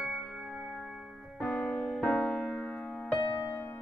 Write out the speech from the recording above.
(no speech)